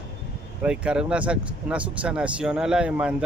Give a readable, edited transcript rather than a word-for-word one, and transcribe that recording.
Radicar una subsanación a la demanda.